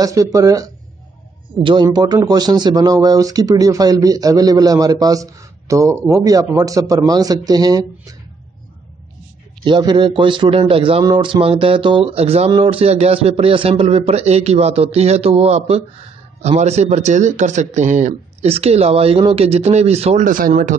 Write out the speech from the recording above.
Gas paper जो important question से बना हुआ है उसकी PDF file भी अवेलेबल है हमारे पास, तो वो भी आप व्हाट्सएप पर मांग सकते हैं। या फिर कोई student exam notes मांगता है तो एग्ज़ाम नोट्स या गैस पेपर या सैम्पल पेपर एक ही बात होती है, तो वो आप हमारे से परचेज कर सकते हैं। इसके अलावा इग्नू के जितने भी सोल्ड असाइनमेंट।